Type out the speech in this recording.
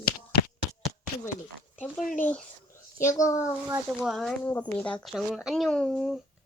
태블릿. 이거 가지고 하는 겁니다. 그럼 안녕.